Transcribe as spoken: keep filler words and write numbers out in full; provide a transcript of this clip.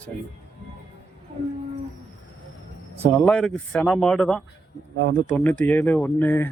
So நல்லா இருக்குது. சென மாடு தான். நல்லா வந்து தொண்ணூற்றி ஏழு ஒன்று.